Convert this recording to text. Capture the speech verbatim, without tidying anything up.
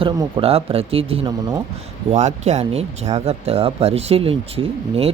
కూడా ప్రతిదినమును వాక్యాన్ని జాగ్రత్తగా పరిశీలించి.